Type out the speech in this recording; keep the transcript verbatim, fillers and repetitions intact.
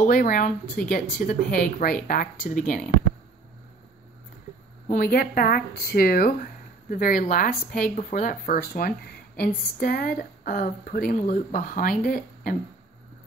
The way around till you get to the peg right back to the beginning. When we get back to the very last peg before that first one, instead of putting the loop behind it and